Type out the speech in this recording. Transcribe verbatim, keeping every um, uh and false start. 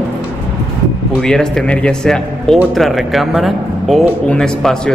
Pudieras tener ya sea otra recámara o un espacio.